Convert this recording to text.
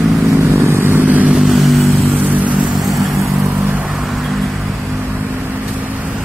(no speech)